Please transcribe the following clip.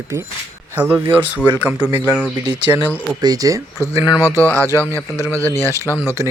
Hello viewers, welcome to Meghla Noor BD channel ও পেজে। প্রতিদিনের মতো আজও আমি আপনাদের মাঝে নিয়ে আসলাম নতুন।